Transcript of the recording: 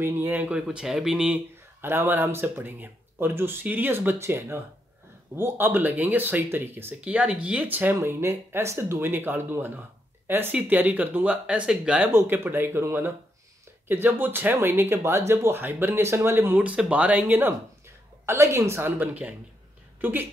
भी नहीं है, कोई कुछ है भी नहीं, आराम आराम से पढ़ेंगे। और जो सीरियस बच्चे हैं ना, वो अब लगेंगे सही तरीके से कि यार ये 6 महीने ऐसे धुएं निकाल दूंगा ना, ऐसी तैयारी कर दूंगा, ऐसे गायब होकर पढ़ाई करूंगा ना, कि जब वो 6 महीने के बाद जब वो हाइबरनेशन वाले मूड से बाहर आएंगे ना, अलग इंसान बन के आएंगे। क्योंकि